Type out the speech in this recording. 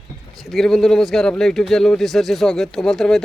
शेतकरी बंधू नमस्कार, आपल्या यूट्यूब चॅनलवरती सरचे स्वागत. तुम्हाला तर माहित.